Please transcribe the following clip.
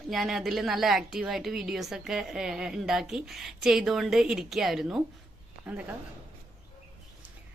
ഞാൻ അതിൽ നല്ല ആക്റ്റീവായിട്ട് വീഡിയോസൊക്കെ ഉണ്ടാക്കി ചെയ്തുകൊണ്ട് ഇരിക്കുകയായിരുന്നു. എന്തൊക്കെ.